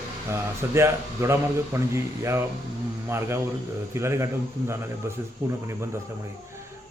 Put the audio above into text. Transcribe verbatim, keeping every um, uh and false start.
अ, सध्या दोडामार्ग पणजी या मार्गावर अ, तिलारी घाटातून जाणाऱ्या बसेस पूर्णपणे बंद असल्यामुळे.